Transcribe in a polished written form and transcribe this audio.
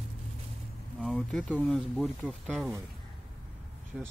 А вот это у нас Борька второй. Сейчас.